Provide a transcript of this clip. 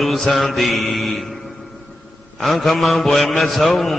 ထူးဆန်းသည် အံခမန်းဘွယ်မဆုံး